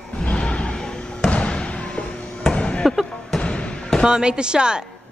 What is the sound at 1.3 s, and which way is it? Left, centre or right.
Basketball bounce, left.